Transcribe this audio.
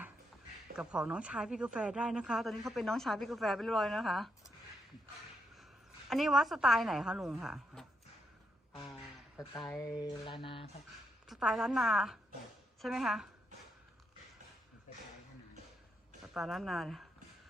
กับของน้องชายพี่กาแฟได้นะคะ ตอนนี้เขาเป็นน้องชายพี่กาแฟไปเรียบร้อยนะคะ อันนี้วัดสไตล์ไหนคะลุงค่ะ สไตล์ลานาครับ สไตล์ล้านนา ใช่ไหมคะ สไตล์ลานา สไตล์ล้านนาเนี่ย